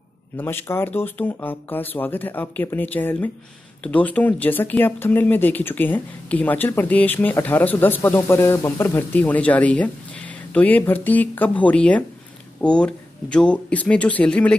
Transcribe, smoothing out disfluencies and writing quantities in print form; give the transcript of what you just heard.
नमस्कार दोस्तों, आपका स्वागत है आपके अपने चैनल में। तो दोस्तों, जैसा कि आप थंबनेल में देख ही चुके हैं कि हिमाचल प्रदेश में 1810 पदों पर बम्पर भर्ती होने जा रही है। तो ये भर्ती कब हो रही है और जो इसमें जो सैलरी मिलेगी।